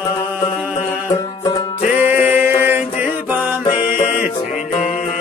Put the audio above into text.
དྲིན་གྱི་ཕ་མའི་དྲིན་ལན།